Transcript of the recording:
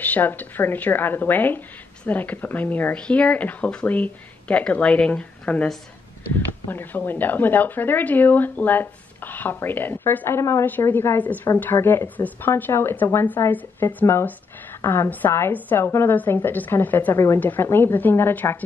Shoved furniture out of the way so that I could put my mirror here and hopefully get good lighting from this wonderful window. Without further ado, let's hop right in. First item I want to share with you guys is from Target. It's this poncho. It's a one size fits most size. So one of those things that just kind of fits everyone differently. The thing that attracted